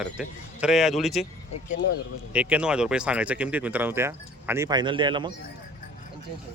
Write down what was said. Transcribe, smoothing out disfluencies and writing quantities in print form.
ते तर या जोडीचे? 91,000 रुपये. 91,000 रुपये सांगायच्या किमतीत मित्रांनो त्या. आणि फायनल द्यायला मग? 85.